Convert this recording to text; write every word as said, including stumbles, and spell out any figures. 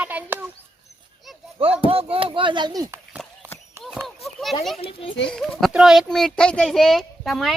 Go go go go, જલ્દી જલ્દી, please. મિત્રો, એક મિનિટ થઈ ગઈ છે. તમારે.